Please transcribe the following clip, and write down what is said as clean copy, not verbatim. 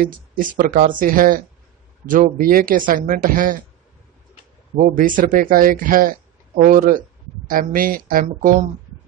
इस प्रकार से है। जो बीए के असाइनमेंट हैं वो 20 रुपये का एक है और एमए, एमकॉम।